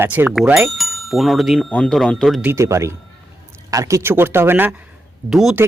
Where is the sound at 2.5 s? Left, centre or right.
Centre.